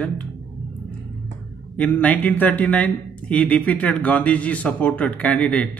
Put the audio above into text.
In 1939, he defeated Gandhiji supported candidate.